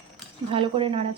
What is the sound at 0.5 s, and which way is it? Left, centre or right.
Speech, centre.